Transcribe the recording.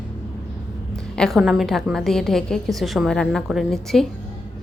এখন আমি ঢাকনা দিয়ে ঢেকে কিছু সময় রান্না করে নিচ্ছি।